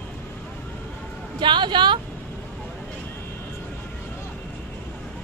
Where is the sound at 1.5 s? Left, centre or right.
Right.